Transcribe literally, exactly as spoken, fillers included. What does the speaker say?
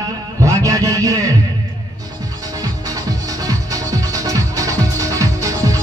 आगे आ जाइए।